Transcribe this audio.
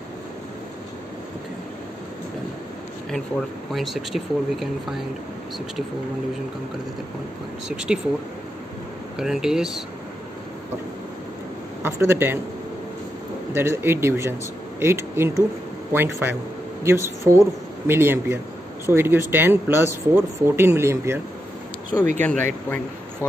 Okay, done. And for 0.64 we can find 64, one division come kar dete 0.64. Current is after the 10, there is 8 divisions. 8 into 0.5 gives 4 milliampere. So it gives 10 plus 4, 14 milliampere. So we can write 0.4.